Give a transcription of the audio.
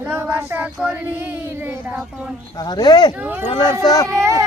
ভালোবাসা করলি রে দাফন। আরে সোনার। রে।